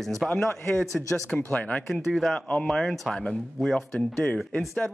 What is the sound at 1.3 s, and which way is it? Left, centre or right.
Speech, left.